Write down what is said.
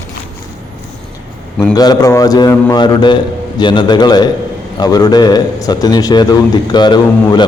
മുൻകാല പ്രവാചകന്മാരുടെ ജനതകളെ അവരുടെ സത്യനിഷേധവും ധിക്കാരവും മൂലം.